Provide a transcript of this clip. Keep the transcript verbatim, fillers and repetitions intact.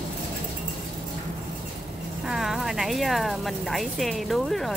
À, hồi nãy giờ mình đẩy xe đuối rồi.